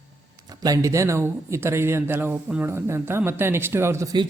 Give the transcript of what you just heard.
Plant ಇದೆ. ನಾವು ಈ ಥರ ಇದೆ ಅಂತೆಲ್ಲ ಓಪನ್ ಮಾಡುವಂತ. ಮತ್ತು ನೆಕ್ಸ್ಟ್ ಅವ್ರದ್ದು ಫ್ಯೂಚರ್.